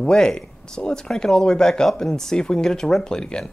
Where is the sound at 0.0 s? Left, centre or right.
Centre.